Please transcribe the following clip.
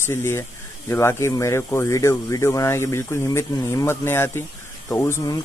इसीलिए जब बाकी मेरे को वीडियो बनाने की बिल्कुल हिम्मत नहीं आती, तो उन।